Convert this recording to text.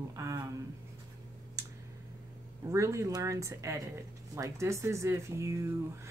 Really learn to edit. Like, this is if you